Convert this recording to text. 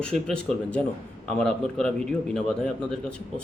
অবশ্যই প্রেস করবেন, যেন আমার আপলোড করা ভিডিও বিনা বাধায় আপনাদের কাছে।